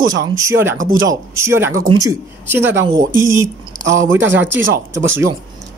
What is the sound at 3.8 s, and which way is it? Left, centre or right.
Speech, right.